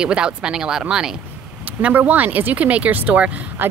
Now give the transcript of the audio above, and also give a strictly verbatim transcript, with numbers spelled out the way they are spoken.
Without spending a lot of money. Number one is you can make your store a